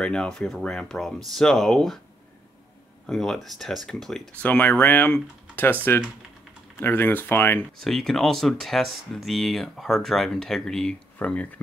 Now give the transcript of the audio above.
Right now if we have a RAM problem. So I'm going to let this test complete. So my RAM tested, everything was fine. So you can also test the hard drive integrity from your command.